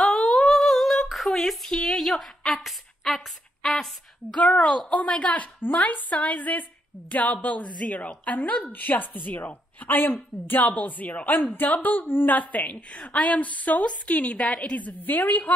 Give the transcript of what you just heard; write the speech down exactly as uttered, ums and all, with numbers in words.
Oh, look who is here, your X X S girl. Oh my gosh, my size is double zero. I'm not just zero. I am double zero. I'm double nothing. I am so skinny that it is very hard.